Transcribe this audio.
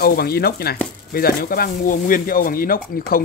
Âu bằng inox như này. Bây giờ nếu các bác mua nguyên cái âu bằng inox như không.